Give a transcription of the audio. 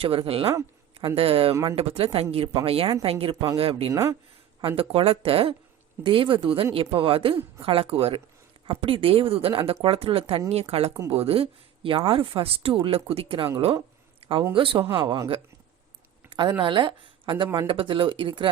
மற்றவர்கள்லாம் அந்த மண்டபத்தில் தங்கியிருப்பாங்க. ஏன் தங்கியிருப்பாங்க அப்படின்னா, அந்த குளத்தை தேவதூதன் எப்போவாது கலக்குவார். அப்படி தேவதூதன் அந்த குளத்தில் உள்ள தண்ணியை கலக்கும்போது யார் ஃபஸ்ட்டு உள்ளே குதிக்கிறாங்களோ அவங்க சுகம் ஆவாங்க. அதனால் அந்த மண்டபத்தில் இருக்கிற